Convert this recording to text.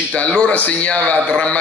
Allora segnava drammaticamente.